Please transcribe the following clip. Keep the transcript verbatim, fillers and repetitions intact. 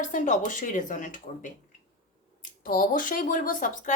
Percent অবশ্যই resonate করবে। তো অবশ্যই বলবো সাবস্ক্রাইব।